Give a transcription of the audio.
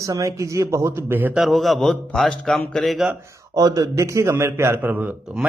समय कीजिए, बहुत बेहतर होगा, बहुत फास्ट काम करेगा। और देखिएगा मेरे प्यारे प्रभु, तो मैं।